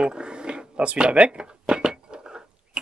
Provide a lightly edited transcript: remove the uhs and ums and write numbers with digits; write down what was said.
Das wieder weg.